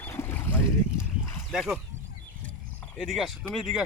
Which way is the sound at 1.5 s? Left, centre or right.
Centre.